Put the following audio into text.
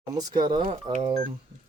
ನಮಸ್ಕಾರ.